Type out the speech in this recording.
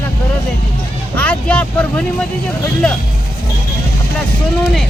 गरज आहे त्याची. आज ज्या परभणीमध्ये जे घडलं, आपल्या सोनवणे.